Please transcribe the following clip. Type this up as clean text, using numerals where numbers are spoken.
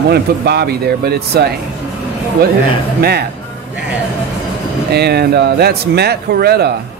I want to put Bobby there, but it's Matt. And that's Matt Coretta.